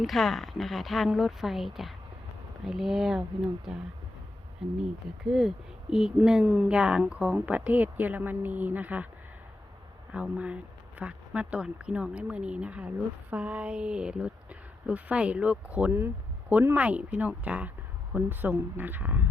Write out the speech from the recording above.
ค่ะนะคะ ทางรถไฟจ้ะ ไปแล้วพี่น้องจ้า อันนี้ก็คืออีกหนึ่งอย่างของประเทศเยอรมนีนะคะ เอามาฝากมาตอนพี่น้องในมื้อนี้นะคะ รถไฟ รถไฟรถขนใหม่พี่น้องจ้าขนส่งนะคะ